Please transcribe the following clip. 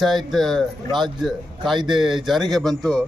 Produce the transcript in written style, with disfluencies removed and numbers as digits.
ಪಂಚಾಯತ್ ರಾಜ್ ಕಾಯ್ದೆ ಜಾರಿಗೆ ಬಂತು.